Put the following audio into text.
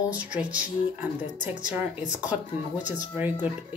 All stretchy and the texture is cotton, which is very good.